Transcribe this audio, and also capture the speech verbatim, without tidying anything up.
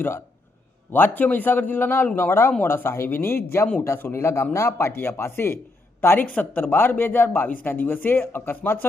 ગુજરાત. વાત છે મહીસાગર જિલ્લાના લુણાવાડા મોડાસા હાઈવેની, જ્યાં મોટા સોનેલા ગામના પાટિયા પાસે તારીખ સત્તર બાર બે હજાર બાવીસના દિવસે અકસ્માત.